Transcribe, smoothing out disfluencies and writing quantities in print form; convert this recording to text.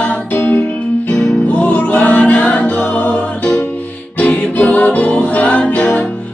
U Rwanda nibwo buhamya.